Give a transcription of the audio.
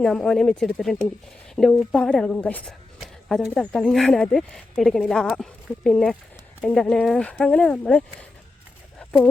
ഞാൻ മോനെ വെച്ചെടുത്തിട്ടുണ്ടെങ്കിൽ എന്റെ ഊപ്പാടിളകും ഗൈസ്. അതുകൊണ്ട് തൽക്കാലം ഞാനത് എടുക്കണില്ല. പിന്നെ എന്താണ്, അങ്ങനെ നമ്മൾ.